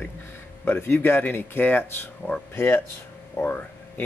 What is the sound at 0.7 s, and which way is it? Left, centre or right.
Speech, left.